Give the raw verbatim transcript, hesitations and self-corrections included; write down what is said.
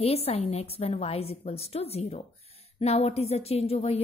A sin x when y is equals to zero. Now what is the change over here?